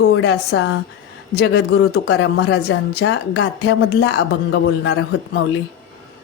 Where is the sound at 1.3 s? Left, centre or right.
Left.